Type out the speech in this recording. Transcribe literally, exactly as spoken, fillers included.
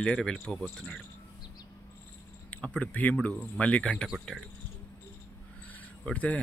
బయలుదేరి వెళ్ళిపోబోతున్నాడు. అప్పుడు భీముడు మళ్ళీ గంట కొట్టాడు. కొడితే.